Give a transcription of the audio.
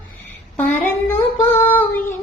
പറന്നു പോയി.